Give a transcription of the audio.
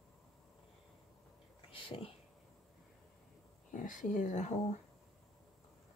Let me see. Yeah, see there's a hole.